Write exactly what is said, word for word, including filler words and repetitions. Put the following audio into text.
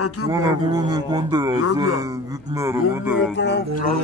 Wana kulunye konte ka se viknere konte ka se.